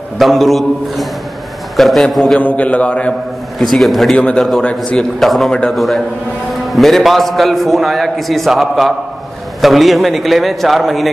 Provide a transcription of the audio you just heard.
दम दुरूद करते हैं, फूंके मुँह के लगा रहे हैं, किसी के धड़ियों में दर्द हो रहा है, किसी के टखनों में दर्द हो रहा है। मेरे पास कल फोन आया किसी साहब का, तबलीग में निकले हुए 4 महीने।